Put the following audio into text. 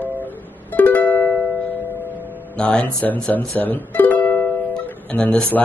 9, 7, 7, 7. And then this last